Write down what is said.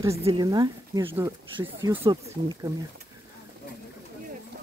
Разделена между 6 собственниками.